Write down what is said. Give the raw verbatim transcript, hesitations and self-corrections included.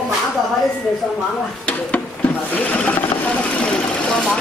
忙的，把的事情上忙了。